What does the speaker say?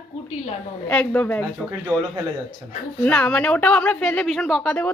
কুটিলা ননদ। একদম একদম। চোখের জলও ফেলা যাচ্ছে না। না মানে ওটাও আমরা ফেললে ভীষণ বকা দেবো।